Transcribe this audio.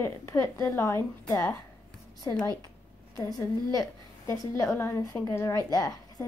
Put the line there. So like there's a little line of finger right there.